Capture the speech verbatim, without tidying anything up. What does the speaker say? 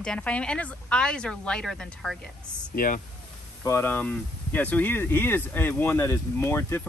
Identify him, and his eyes are lighter than Target's. Yeah, but um, yeah, so he, he is a one that is more difficult.